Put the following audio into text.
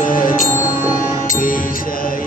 विषय।